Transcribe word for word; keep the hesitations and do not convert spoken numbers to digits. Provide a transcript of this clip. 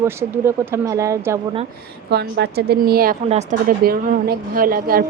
বসে দূরে কোথাও মেলায় যাব না, কারণ বাচ্চাদের নিয়ে এখন রাস্তাঘাটে বেরোনো অনেক ভয় লাগে। আর।